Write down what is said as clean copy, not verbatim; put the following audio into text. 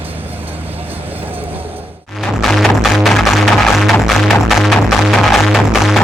(no speech)